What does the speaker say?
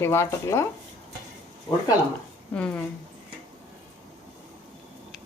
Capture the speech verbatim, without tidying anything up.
వాటర్లో. ఉడకాలమ్మా. ఉమ్.